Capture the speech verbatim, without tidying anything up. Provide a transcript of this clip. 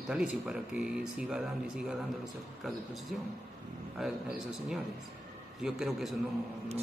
Vitalicio para que siga dando y siga dando los certificados de posesión a, a esos señores. Yo creo que eso no, no.